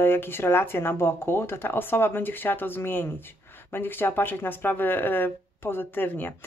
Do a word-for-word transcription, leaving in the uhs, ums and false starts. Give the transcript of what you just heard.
Jakieś relacje na boku, to ta osoba będzie chciała to zmienić. Będzie chciała patrzeć na sprawy pozytywnie.